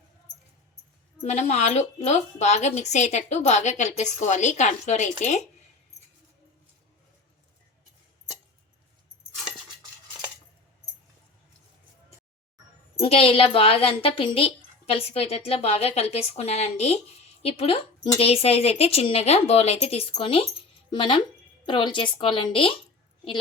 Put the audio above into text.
మనం ఆలులో బాగా మిక్స్ అయ్యేటట్టు బాగా కలిపేసుకోవాలి కార్న్ఫ్లోర్ అయితే. ఇంకా ఇలా బాగా అంతా పిండి కలిసిపోయేటట్లు బాగా కలిపేసుకున్నానండి. ఇప్పుడు ఇంకా ఈ సైజ్ అయితే చిన్నగా బౌల్ అయితే తీసుకొని మనం రోల్ చేసుకోవాలండి. ఇలా.